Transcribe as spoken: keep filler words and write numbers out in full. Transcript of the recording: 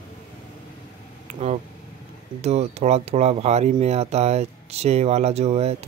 और दो थोड़ा थोड़ा भारी में आता है छः वाला जो है।